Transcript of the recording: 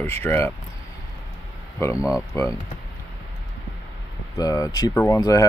Strap, put them up, but the cheaper ones I